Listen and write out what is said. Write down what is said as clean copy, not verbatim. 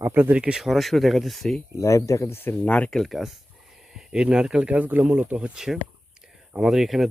আপনাদেরকে সরাসরি দেখাতেছি, লাইভ দেখাতেছি নারকেল গাছ। এই নারকেল গাছগুলো মূলত হচ্ছে আমাদের এখানে।